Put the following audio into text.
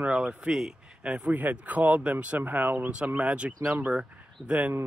fee. And if we had called them somehow on some magic number, then